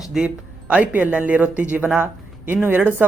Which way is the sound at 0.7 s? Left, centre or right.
Right.